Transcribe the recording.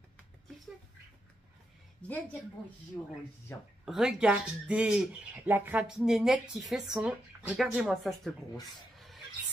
Tu viens. Viens dire bonjour aux gens. Regardez la crapinette qui fait son... Regardez-moi ça, cette grosse.